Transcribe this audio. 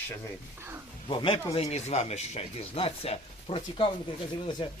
Бо ми повинні з вами ще дізнатися про цікавинку, яка з'явилася.